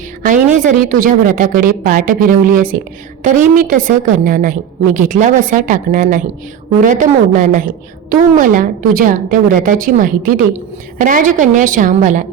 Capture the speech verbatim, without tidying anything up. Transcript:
आईने जरी तुझ्या व्रताकडे पाठ फिरवली असेल तरी मी तसं करणार नाही. मी घेतला वसा टाकणार नाही, व्रत मोडणार नाही. तू मला तुझ्या त्या व्रताची माहिती दे. राजकन्या श्यामबाला.